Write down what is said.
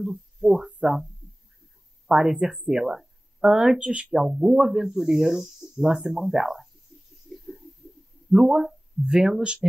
Força para exercê-la, antes que algum aventureiro lance mão dela. Lua, Vênus em